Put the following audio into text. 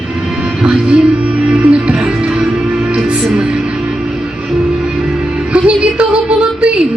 А він неправда, тут все мирно. Мені від того було дивно.